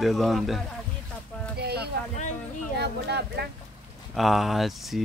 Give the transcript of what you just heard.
¿De dónde? De ahí, la bola blanca. Ah, sí.